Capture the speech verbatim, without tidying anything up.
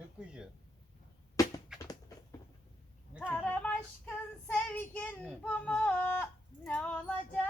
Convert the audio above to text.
Türkücü. Ne Karam aşkın sevgin bu mu? Ne olacak?